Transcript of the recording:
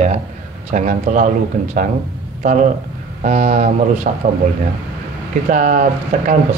Ya, jangan terlalu kencang, ntar merusak tombolnya. Kita tekan.